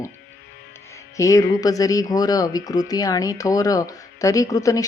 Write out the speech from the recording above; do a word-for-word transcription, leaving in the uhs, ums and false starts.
हे रूप जरी घोर विकृती आणि थोर, तरी कृतनिश्चय.